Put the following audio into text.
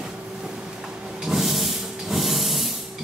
(no speech)